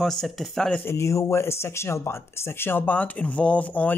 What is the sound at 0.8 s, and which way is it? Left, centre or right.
Speech, left.